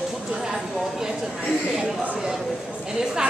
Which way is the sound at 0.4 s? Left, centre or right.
Centre.